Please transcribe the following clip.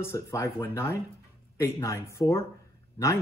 At 519-894-9.